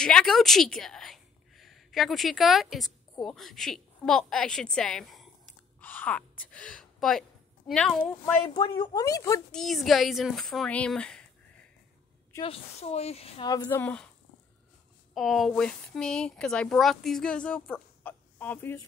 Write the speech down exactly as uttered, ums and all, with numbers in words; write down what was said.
Jack-O-Chica. Jack-O-Chica is cool. She, well, I should say, hot. But now, my buddy, let me put these guys in frame just so I have them all with me, because I brought these guys up for obvious.